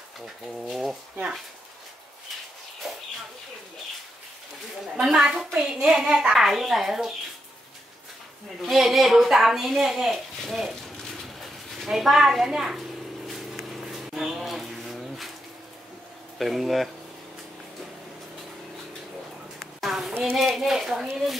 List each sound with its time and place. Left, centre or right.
0.2 s speech: centre
4.9 s a child's voice: centre
6.3 s speech: centre
8.6 s speech: centre
13.3 s a sound: centre
16.3 s speech: centre
19.8 s a sound: centre
20.3 s speech: centre